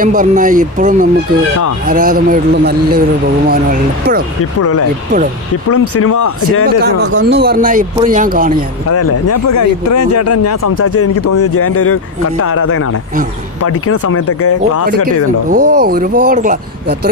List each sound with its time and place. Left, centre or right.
0.0 s speech: right
4.6 s speech: left
6.6 s speech: right
8.9 s speech: left
15.5 s speech: right